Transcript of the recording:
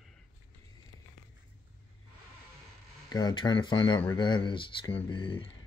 God, trying to find out where that is, it's going to be.